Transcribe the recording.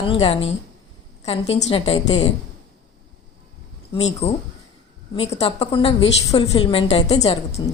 కానీ కనిపించినట్టయితే మీకు తప్పకుండా విష్ ఫుల్ఫిల్మెంట్ అయితే జరుగుతుంది.